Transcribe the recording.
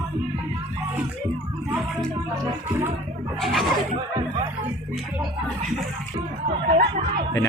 เป็น